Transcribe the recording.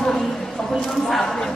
ขอบคุณช่อง 3